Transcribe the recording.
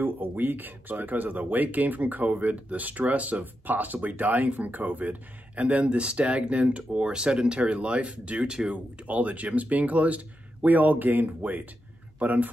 A week, but because of the weight gain from COVID, the stress of possibly dying from COVID, and then the stagnant or sedentary life due to all the gyms being closed, we all gained weight. But